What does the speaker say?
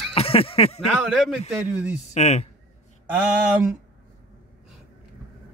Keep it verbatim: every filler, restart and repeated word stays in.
Now let me tell you this. Eh. Um.